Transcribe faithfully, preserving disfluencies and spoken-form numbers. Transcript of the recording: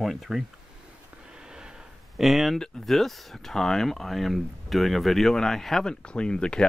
Point three. And this time I am doing a video and I haven't cleaned the cat.